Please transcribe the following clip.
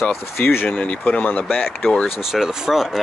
Off the Fusion, and he put them on the back doors instead of the front. And